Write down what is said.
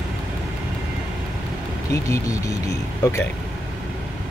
D, D, D, D, D. Okay.